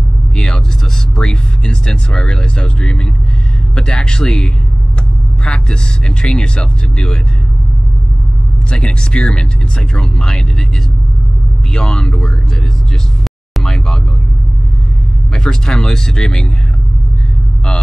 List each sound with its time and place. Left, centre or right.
1.1 s speech: centre
8.6 s speech: left
11.7 s speech: centre
13.2 s vehicle: centre
15.3 s speech: centre